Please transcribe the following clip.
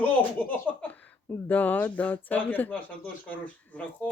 Довго. Да, це буде. Так як наша дочка розрахована.